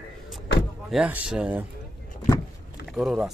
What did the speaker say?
Yaxshi. Ko'raverasiz.